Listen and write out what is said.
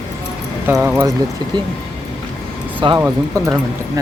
आता वाजलेत किती? 6 वाजून 15 मिनटं.